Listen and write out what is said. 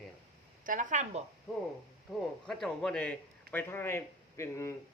สารคามบ่ โทรเขาเจ้าบ่ได้ไปถ่ายเป็น